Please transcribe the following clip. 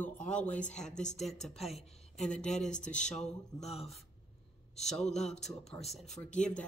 Always have this debt to pay, and the debt is to show love. Show love to a person. Forgive that.